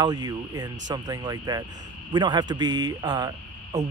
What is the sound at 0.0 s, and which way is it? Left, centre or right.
Speech, centre.